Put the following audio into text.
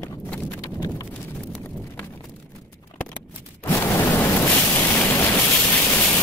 (no speech)